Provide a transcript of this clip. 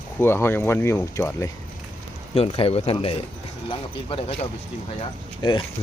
ครัวเฮายังบ่ทันมีหม้องจอดเลย โยนไข่บ่ทันได้ หลังกับปิดบ่ได้ เขาเจ้าไปกินขยะ เออ